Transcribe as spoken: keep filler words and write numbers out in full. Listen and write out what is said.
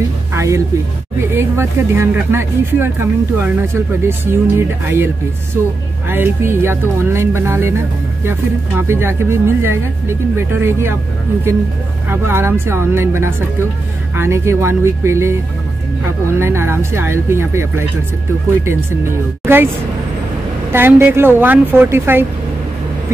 I L P. एक बात का ध्यान रखना, if you are coming to Arunachal Pradesh you need I L P. So I L P या तो ऑनलाइन बना लेना या फिर वहाँ पे जाके भी मिल जाएगा, लेकिन बेटर है कि आप you can आप आराम से ऑनलाइन बना सकते हो। आने के वन वीक पहले आप ऑनलाइन आराम से I L P यहाँ पे अप्लाई कर सकते हो, कोई टेंशन नहीं होगी। गाइस टाइम देख लो, one forty five.